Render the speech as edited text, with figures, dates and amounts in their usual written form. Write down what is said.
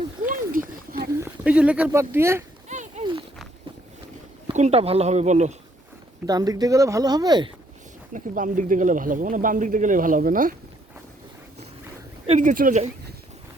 কোন দিকে? এই যে লেকের পাড় দিয়ে। কোনটা ভালো হবে বলো? ডান দিক দিয়ে গেলে ভালো হবে নাকি বাম দিক দিয়ে গেলে ভালো হবে? মানে বাম দিক দিয়ে গেলে ভালো হবে না? এদিকে চলে যাই।